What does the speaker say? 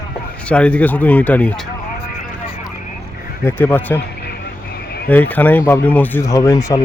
চারিদিকে শুধু ইট আর ইট দেখতে পাচ্ছেন। এইখানেই বাবরি মসজিদ হবে ইনশাল্লাহ।